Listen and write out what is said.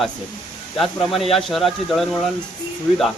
असेल. त्याचप्रमाणे या शहराची दळणवळण सुविधा.